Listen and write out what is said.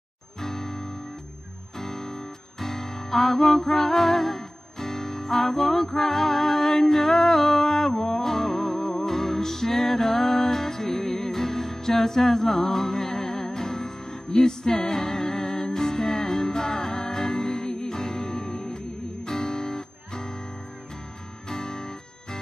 I won't cry, I won't cry, no, I won't shed a tear, just as long as you stand, stand by me.